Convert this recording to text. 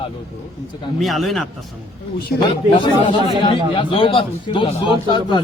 आलो होतो, तुमचं काय? मी आलोय ना आता समोर. जवळपास 2 तास झाले.